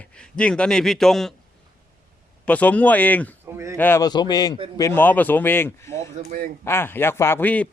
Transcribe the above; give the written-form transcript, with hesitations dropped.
ยิ่งตอนนี้พี่จง ผสมงัวเอง ผสมเอง เออผสมเอง เป็นหมอผสมเอง หมอผสมเอง อ่ะอยากฝากพี่